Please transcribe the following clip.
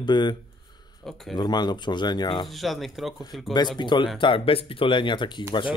Normalne obciążenia. I żadnych troków, tylko Bez tak, bez pitolenia takich właśnie.